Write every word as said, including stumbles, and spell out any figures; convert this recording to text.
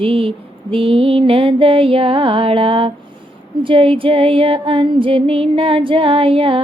દીન દયાળા. જય જય અંજનીના જાયા.